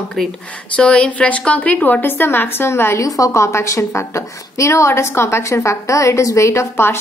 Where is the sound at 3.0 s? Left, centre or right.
Left.